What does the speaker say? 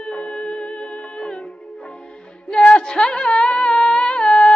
Neçə.